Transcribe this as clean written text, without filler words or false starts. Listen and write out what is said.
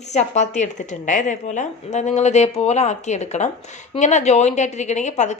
ചപ്പാത്തി എടുത്തിട്ടുണ്ട്. ഇതേപോലെ നിങ്ങൾ ഇതേപോലെ ആക്കിയെടുക്കണം. ഇങ്ങനെ ജോയിന്റ് ആയിട്ടിരിക്കണമെങ്കിൽ പതുക്കെ.